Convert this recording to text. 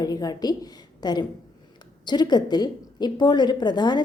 വഴികാട്ടി തരും. ചുരുക്കത്തിൽ, ഇപ്പോൾ ഒരു പ്രധാന.